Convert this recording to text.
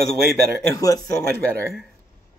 Was way better. It was so much better.